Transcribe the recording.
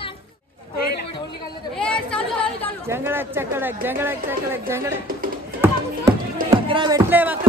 जंगडक चकडक जंगडक चकडक जंगडक. बकरा भेटले, बकरा.